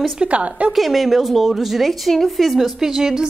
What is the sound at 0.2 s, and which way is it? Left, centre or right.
Speech, right.